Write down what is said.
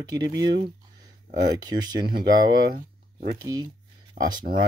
Rookie debut. Kirsten Hugawa, rookie. Austin.